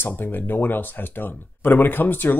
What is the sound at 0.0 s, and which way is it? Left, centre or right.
Speech, left.